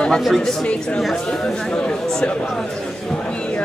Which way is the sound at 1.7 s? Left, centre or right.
Centre.